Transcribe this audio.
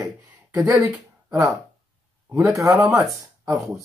كذلك راه هناك غرامات الخوت.